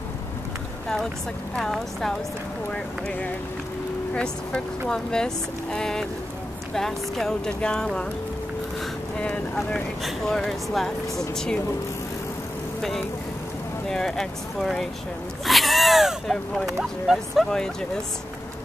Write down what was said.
That looks like a palace. That was the port where Christopher Columbus and Vasco da Gama and other explorers left to make their explorations, their voyages.